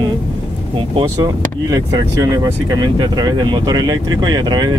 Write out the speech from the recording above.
Un pozo, y la extracción es básicamente a través del motor eléctrico y a través de